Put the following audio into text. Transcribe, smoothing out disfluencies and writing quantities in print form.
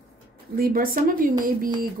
Libra, some of you may be